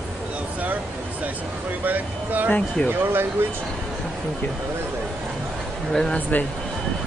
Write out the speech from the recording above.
Hello, sir. Maybe say something for you by electric car. Thank you. Your language. Thank you. Have a nice day. Have a nice day.